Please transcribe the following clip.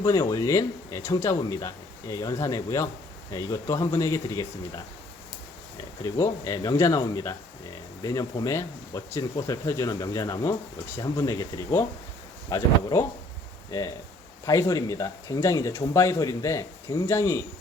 분에 올린 청자부입니다. 연산회고요. 이것도 한 분에게 드리겠습니다. 그리고 명자나무입니다. 매년 봄에 멋진 꽃을 펴주는 명자나무 역시 한 분에게 드리고, 마지막으로 바이솔입니다. 굉장히 이제 존바이솔인데 굉장히